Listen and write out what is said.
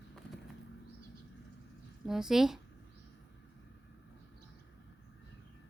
ดูสิ